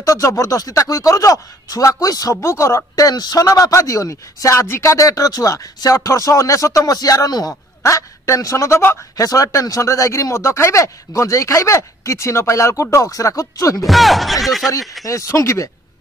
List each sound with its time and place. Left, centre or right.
0.0 s speech: left
2.4 s speech: left
3.1 s speech: left
7.8 s speech: left
9.1 s speech: left
13.8 s speech: centre
15.0 s speech: left